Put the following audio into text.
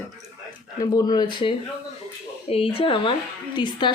বোন রয়েছে। এই যে আমার তিস্তা।